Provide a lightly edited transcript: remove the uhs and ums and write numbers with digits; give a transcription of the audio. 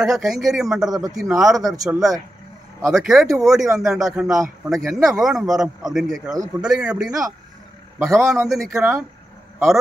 அழகா கைங்கரியம் பண்றதை பத்தி நாரதர் சொல்ல, அதை கேட்டு ஓடி வந்தேன்டா கண்ணா, உனக்கு என்ன வேணும் வரம் அப்படின்னு கேட்கிறார். புண்டலீகன் எப்படின்னா, பகவான் வந்து நிற்கிறான்,